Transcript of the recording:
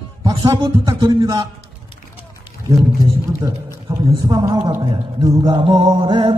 박수 한번 부탁드립니다. 여러분 계신 분들 한번 연습 한번 하고 갈까요? 누가 뭐래.